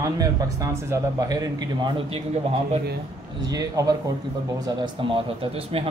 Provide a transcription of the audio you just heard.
में और पाकिस्तान से ज़्यादा बाहर इनकी डिमांड होती है, क्योंकि वहाँ पर ये ओवर कोट के ऊपर बहुत ज़्यादा इस्तेमाल होता है। तो इसमें हम।